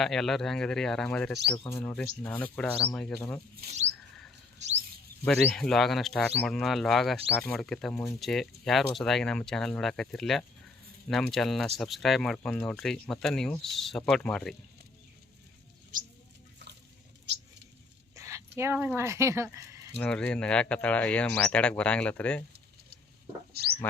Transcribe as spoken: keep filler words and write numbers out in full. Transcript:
ಎಲ್ಲರೂ ಹೆಂಗದ್ರಿ, ಆರಾಮದ್ರಿ ಅಂತ ತಿಳ್ಕೊಂಡು ನೋಡ್ರಿ. ನಾನು ಕೂಡ ಆರಾಮಾಗಿದ್ದನು. ಬರ್ರಿ, ಲಾಗನ ಸ್ಟಾರ್ಟ್ ಮಾಡೋಣ. ಲಾಗ ಸ್ಟಾರ್ಟ್ ಮಾಡೋಕ್ಕಿಂತ ಮುಂಚೆ ಯಾರು ಹೊಸದಾಗಿ ನಮ್ಮ ಚಾನಲ್ ನೋಡಾಕತ್ತಿರ್ಲ, ನಮ್ಮ ಚಾನಲ್ನ ಸಬ್ಸ್ಕ್ರೈಬ್ ಮಾಡ್ಕೊಂಡು ನೋಡ್ರಿ ಮತ್ತು ನೀವು ಸಪೋರ್ಟ್ ಮಾಡಿರಿ. ನೋಡ್ರಿ, ನಗಾಕತ್ತಾಳ, ಏನು ಮಾತಾಡಕ್ಕೆ ಬರಂಗಿಲ್ಲತ್ರಿ.